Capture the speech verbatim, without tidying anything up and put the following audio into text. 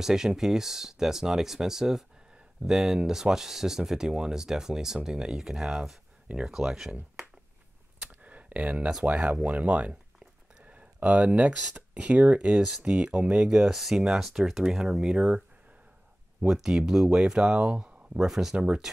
Conversation piece that's not expensive, then the Swatch Sistem fifty-one is definitely something that you can have in your collection. And that's why I have one in mind. Uh, next here is the Omega Seamaster three hundred meter with the blue wave dial, reference number